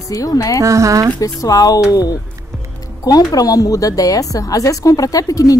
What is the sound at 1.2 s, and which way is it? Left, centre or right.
Speech, left.